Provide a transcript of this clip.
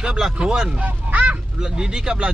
Ke belakon. Ah. Didi ka.